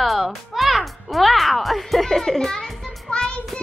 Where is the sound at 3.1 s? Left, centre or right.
Left.